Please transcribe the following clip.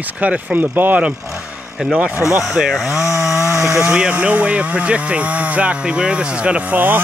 Cut it from the bottom and not from up there, because we have no way of predicting exactly where this is going to fall.